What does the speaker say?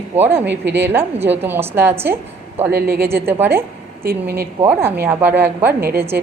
পর আমি ফিরে এলাম, যেহেতু মশলা আছে তলে লেগে যেতে পারে। 3 মিনিট পর আমি আবারও একবার নেড়ে চেড়ে।